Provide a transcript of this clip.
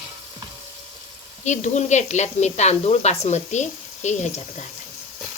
ही धुवून घेतल्यात मी तांदूळ बासमती, हे ह्याच्यात घालायचं.